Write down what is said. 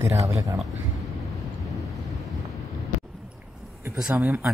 രാവിലെ കാണാം. ഇപ്പോൾ സമയം.